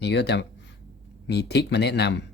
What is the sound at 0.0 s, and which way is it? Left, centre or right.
Speech, left.